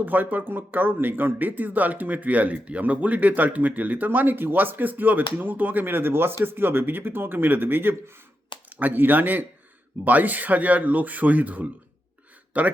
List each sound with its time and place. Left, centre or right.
0.0 s speech: right